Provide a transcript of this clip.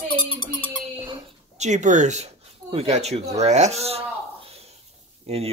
Baby. Jeepers, we got you grass. And you.